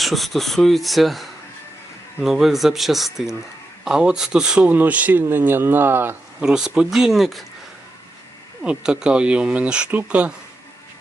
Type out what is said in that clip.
Що стосується нових запчастин. А от стосовно ущільнення на розподільник, от така є у мене штука.